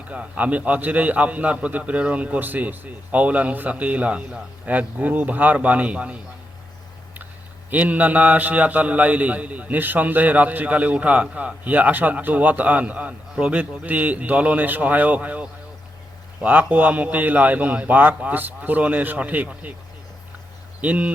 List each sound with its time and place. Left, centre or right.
0.1 s a man's voice: right
7.7 s a man's voice: right
20.8 s a man's voice: right